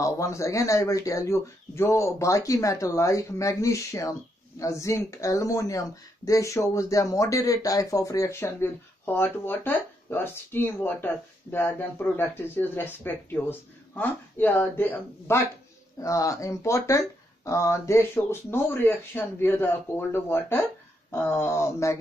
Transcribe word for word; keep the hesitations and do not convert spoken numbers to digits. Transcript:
Once again I will tell you, जो बाकी metal like magnesium, zinc, aluminium, they shows the moderate type of reaction with hot water or steam water, the then product is respective. Huh? Yeah, they, but uh, important, uh, they shows no reaction with uh, cold water, uh,